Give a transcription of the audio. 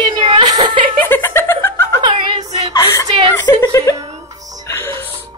In your eyes? Or is it the dancing shoes?